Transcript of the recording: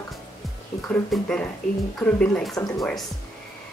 It could have been better. It could have been like something worse.